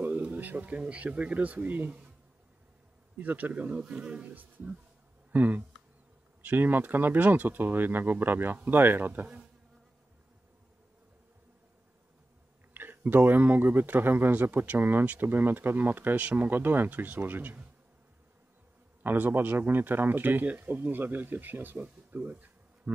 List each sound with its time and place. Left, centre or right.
0.0 s speech: right
3.2 s speech: right
12.7 s speech: right
19.0 s speech: right